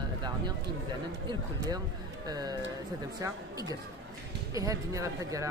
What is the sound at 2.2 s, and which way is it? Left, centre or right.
Speech, centre.